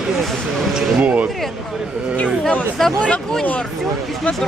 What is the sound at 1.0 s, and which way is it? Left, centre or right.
Speech, centre.